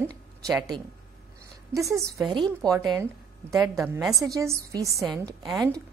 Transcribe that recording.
Chatting. This is very important that the messages we send and